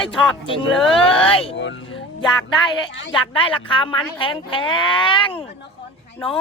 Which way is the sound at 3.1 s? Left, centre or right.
Centre.